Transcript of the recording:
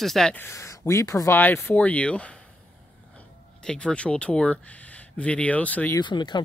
That we provide for you. Take virtual tour videos so that you, from the comfort